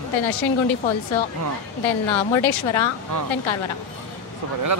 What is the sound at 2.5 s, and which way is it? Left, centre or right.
Speech, left.